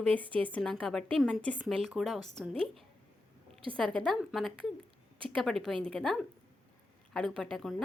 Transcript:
వేసి చేస్తున్నాం కాబట్టి మంచి స్మెల్ కూడా వస్తుంది. చూసారు కదా, మనకు చిక్కపడిపోయింది కదా అడుగు పట్టకుండా.